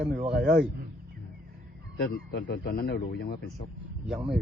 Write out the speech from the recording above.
ไม่รู้อะไรเลย แต่ตอนนั้นเรารู้ยังว่าเป็นศพ ยังไม่